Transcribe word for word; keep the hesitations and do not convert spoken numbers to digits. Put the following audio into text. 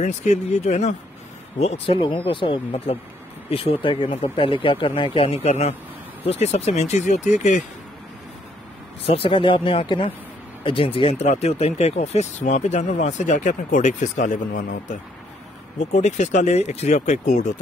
Students के लिए जो है ना वो अक्सर लोगों को मतलब इशू होता है कि मतलब पहले क्या करना है क्या नहीं करना। तो उसकी सबसे मेन चीज़ ये होती है कि सबसे पहले आपने आके ना एजेंसी एंट्राते होता है इनका एक ऑफिस, वहाँ पे जाना, वहाँ से जाके अपने कोडिक फिस्काले बनवाना होता है। वो कोडिक फिस्काले एक्चुअली आपका एक कोड होता है।